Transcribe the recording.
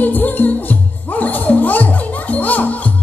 ชื่อ มา มา